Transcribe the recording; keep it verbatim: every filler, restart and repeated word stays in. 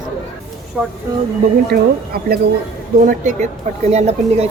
Shot बघून ठेव. आपल्याकडे दोनच टेक आहेत. पटकन यांना पण निघायचं.